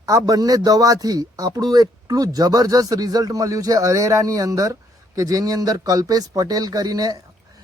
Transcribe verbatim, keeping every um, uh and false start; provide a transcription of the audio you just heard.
આ બંને દવાથી આપણું એટલું જબરજસ્ત રિઝલ્ટ મળ્યું છે અરેરાની અંદર કે જેની અંદર કલ્પેશ પટેલ કરીને.